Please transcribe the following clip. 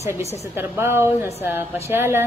Busy sa trabaho, nasa pasyalan.